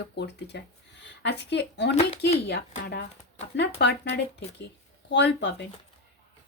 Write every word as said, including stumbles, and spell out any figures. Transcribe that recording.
করতে চায়। আজকে অনেকেই আপনারা আপনার পার্টনারের থেকে কল পাবেন।